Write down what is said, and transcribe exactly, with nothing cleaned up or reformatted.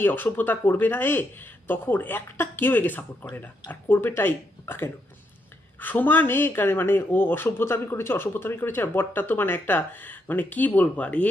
অসভ্যতা করবে না এ, তখন একটা কেউ একে সাপোর্ট করে না। আর করবেটাই কেন? সমানে মানে ও অসভ্যতামি করেছে, অসভ্যতামি করেছে, আর বরটা তো মানে একটা মানে কি বলবো আর।